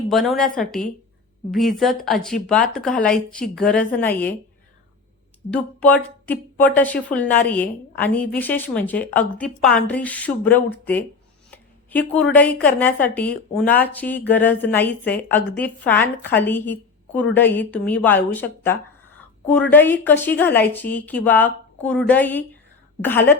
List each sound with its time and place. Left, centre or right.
0.1 s a woman's voice: centre
5.5 s a woman's voice: centre
11.5 s a sound: centre
12.6 s a woman's voice: centre